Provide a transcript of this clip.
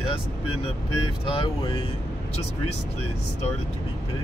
Hasn't been a paved highway, just recently started to be paved.